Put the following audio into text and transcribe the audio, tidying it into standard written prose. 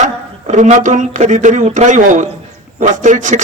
ऋणातून कधीतरी उतराई व्हावं. वास्तविक.